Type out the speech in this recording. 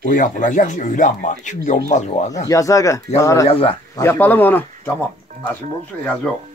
O yapılacak öyle ama. Şimdi olmaz o aga. Yaza aga. Yaza yaza. Nasip Yapalım onu. Tamam. Nasip olursa yaz o.